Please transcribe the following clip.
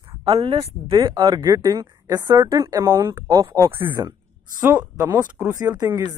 unless they are getting a certain amount of oxygen. So the most crucial thing is